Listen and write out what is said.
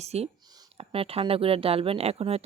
আপনারা ঠান্ডা করে ডালবেন। এখন হয়তো।